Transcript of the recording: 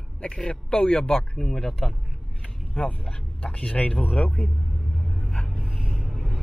Lekkere pooierbak noemen we dat dan. Nou, ja, taxis reden vroeger ook hier.